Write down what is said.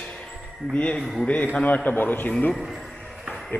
দিয়ে ঘুরে এখানেও একটা বড় সিন্ধুক।